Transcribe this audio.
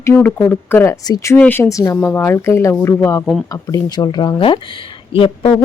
கொடுக்குற சுச்சுவேஷன்ஸ் நம்ம வாழ்க்கையில் உருவாகும் அப்படின்னு சொல்கிறாங்க. எப்போவும்.